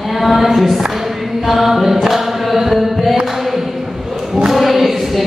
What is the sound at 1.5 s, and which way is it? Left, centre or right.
Mantra, centre.